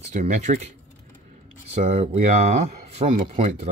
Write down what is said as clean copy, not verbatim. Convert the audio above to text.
Let's do metric. So we are from the point that